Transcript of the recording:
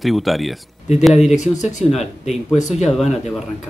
Tributarias. Desde la Dirección Seccional de Impuestos y Aduanas de Barrancabermeja.